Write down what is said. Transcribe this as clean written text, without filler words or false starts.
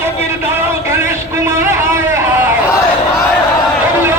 বিজেপির দালাল গণেশ কুমার হায় হায়।